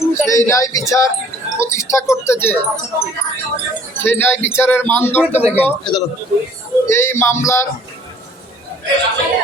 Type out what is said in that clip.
সেই ন্যায় বিচার প্রতিষ্ঠা করতে যে সেই ন্যায় বিচারের মানদণ্ড হলো এই মামলার।